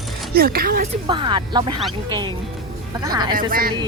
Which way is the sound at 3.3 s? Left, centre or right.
Right.